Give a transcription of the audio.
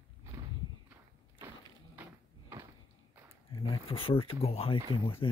And I prefer to go hiking with